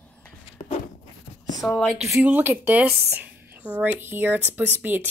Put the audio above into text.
So, like, if you look at this right here, it's supposed to be a